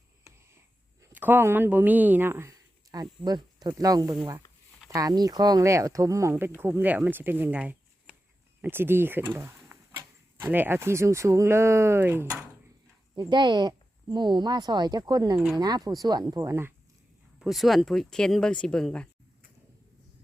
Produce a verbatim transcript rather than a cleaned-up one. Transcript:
คลองมันบ่มีเนาะ อ่ะเบิ่งทดลองเบิ่งว่า ถ้ามีคลองแล้วถมหม่องเป็นคุ้มแล้วมันสิเป็นยังไง มันสิดีขึ้นบ่ อะไรเอาที่สูงๆเลย อยากได้หมู่มาซอยจักคนหนึ่งนี่นะผู้ส่วนผู้นะ ผู้ส่วนผู้เข็นเบิ่งสิเบิ่งก่อน